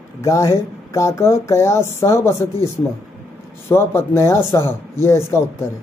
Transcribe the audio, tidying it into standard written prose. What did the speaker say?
गा है काकः कया सह वसति स्म, स्वपत्न्या सह, यह इसका उत्तर है।